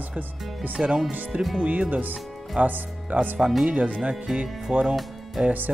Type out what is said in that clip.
Que serão distribuídas às famílias, né, que foram